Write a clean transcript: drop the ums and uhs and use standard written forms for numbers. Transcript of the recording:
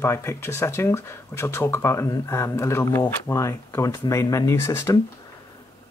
By picture settings, which I'll talk about in a little more when I go into the main menu system.